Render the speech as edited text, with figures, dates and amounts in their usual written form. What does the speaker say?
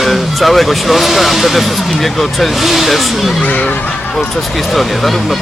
Całego Śląska, a przede wszystkim jego części też po czeskiej stronie, zarówno